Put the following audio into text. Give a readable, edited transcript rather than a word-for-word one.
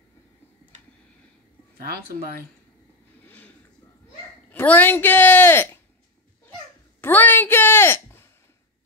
Found somebody. Bring it! Bring it!